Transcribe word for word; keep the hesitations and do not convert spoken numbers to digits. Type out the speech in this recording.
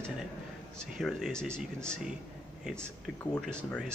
In it. So here it is, as you can see, it's a gorgeous and very